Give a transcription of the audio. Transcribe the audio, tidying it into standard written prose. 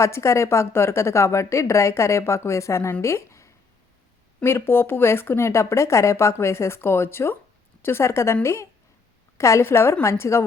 పచ్చి కరివేపాకు దొరకదు కాబట్టి డ్రై కరివేపాకు వేసానండి. మీరు పోపు వేసుకునేటప్పుడే కరివేపాకు వేసేసుకోవచ్చు. చూసారు కదండి, కాలీఫ్లవర్ మంచిగా.